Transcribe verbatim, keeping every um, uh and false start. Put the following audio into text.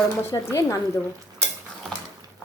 গরম মশলা দিয়ে নামিয়ে দেবো।